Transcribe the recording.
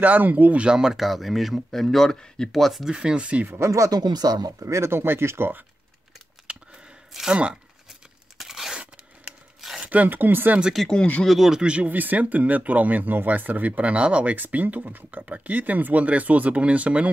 Um golo já marcado. É mesmo a melhor hipótese defensiva. Vamos lá então começar, malta. Ver então como é que isto corre. Vamos lá. Portanto, começamos aqui com um jogador do Gil Vicente. Naturalmente não vai servir para nada. Alex Pinto. Vamos colocar para aqui. Temos o André Sousa, pelo menos também não.